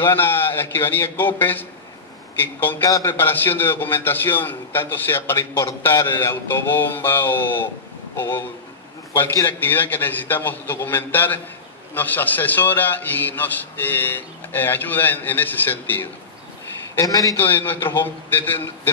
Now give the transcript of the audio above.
La escribanía Copes, que con cada preparación de documentación, tanto sea para importar autobomba o cualquier actividad que necesitamos documentar, nos asesora y nos ayuda en ese sentido. Es mérito de